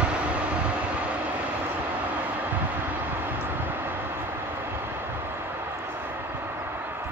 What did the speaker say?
(no speech)